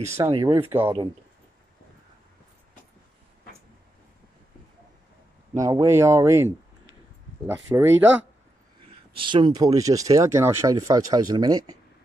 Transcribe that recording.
Sunny roof garden. Now we are in La Florida. Swimming pool is just here. Again, I'll show you the photos in a minute.